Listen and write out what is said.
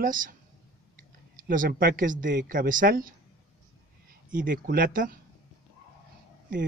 Los empaques de cabezal y de culata.